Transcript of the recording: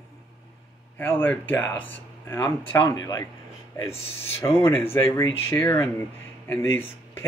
Hell, they're death. And I'm telling you, like, as soon as they reach here and these